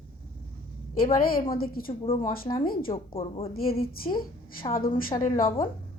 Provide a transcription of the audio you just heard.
এবারে এর মধ্যে কিছু গুঁড়ো মশলা আমি যোগ করব। দিয়ে দিচ্ছি স্বাদ অনুসারে লবণ।